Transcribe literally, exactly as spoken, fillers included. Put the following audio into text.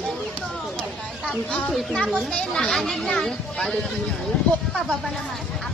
Tapos, tapos ngayon na, anim na. Pababa naman.